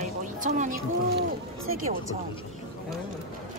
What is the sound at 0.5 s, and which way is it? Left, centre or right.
Speech, right.